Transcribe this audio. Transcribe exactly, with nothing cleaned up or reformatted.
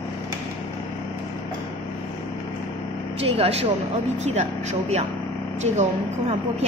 这个是我们 O B T 的手柄，这个我们扣上拨片。